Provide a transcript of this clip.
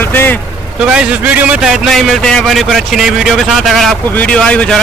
चलते हैं। तो गाइस इस वीडियो में तो इतना ही, मिलते हैं अपन एक और अच्छी नई वीडियो के साथ। अगर आपको वीडियो आई हो जरा।